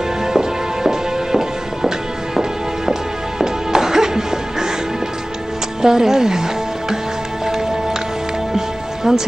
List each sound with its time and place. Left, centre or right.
0.2 s music: centre
5.8 s speech: centre
8.5 s music: centre